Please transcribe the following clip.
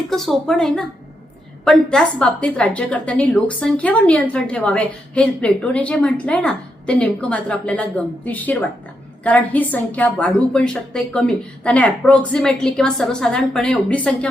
इतकं सोपं नाही ना. पण त्याच बाबतीत राज्यकर्त्यांनी लोकसंख्येवर नियंत्रण ठेवावे हे प्लेटोने जे म्हटलंय ना, ते नेमकं मात्र आपल्याला गमतीशीर वाटतं, कारण ही संख्या वाढू पण शकते, कमी. त्याने अप्रॉक्सिमेटली किंवा सर्वसाधारणपणे एवढी संख्या.